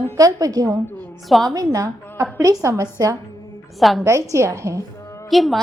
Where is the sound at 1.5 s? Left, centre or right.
Right.